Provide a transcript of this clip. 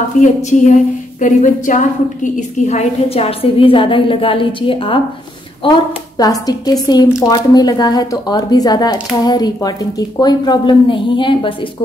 काफ़ी अच्छी है, करीबन 4 फुट की इसकी हाइट है, 4 से भी ज़्यादा ही लगा लीजिए आप। और प्लास्टिक के सेम पॉट में लगा है तो और भी ज़्यादा अच्छा है, रिपॉटिंग की कोई प्रॉब्लम नहीं है। बस इसको